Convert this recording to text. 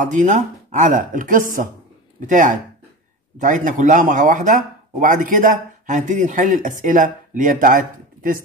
بعضينا على القصة بتاعتنا كلها مرة واحدة، وبعد كده هنبتدي نحل الأسئلة اللي هي بتاعت test.